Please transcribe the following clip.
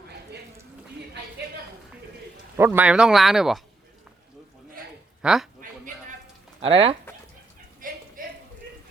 รถใหม่มันต้องล้างด้วยบ่ ฮะ อะไรนะ?